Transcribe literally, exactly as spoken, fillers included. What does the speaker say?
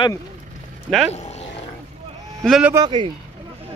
نعم نعم، لا لا باقي.